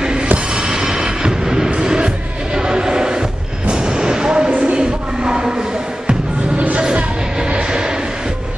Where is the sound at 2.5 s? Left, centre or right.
Right.